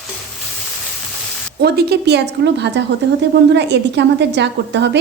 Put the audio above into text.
ওদিকে পেঁয়াজগুলো ভাজা হতে হতে বন্ধুরা এদিকে আমাদের যা করতে হবে,